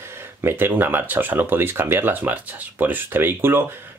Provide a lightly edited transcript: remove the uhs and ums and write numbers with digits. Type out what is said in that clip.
meter una marcha, o sea, no podéis cambiar las marchas. Por eso este vehículo